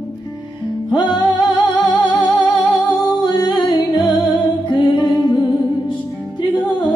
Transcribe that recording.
Ai, naqueles trigais.